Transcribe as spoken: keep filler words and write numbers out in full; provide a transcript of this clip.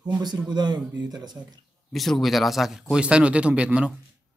هم بيسرقوا دائما بيوت العساكر. بيسرقوا بيت العساكر، كويس. تاني وديتهم بيت منو؟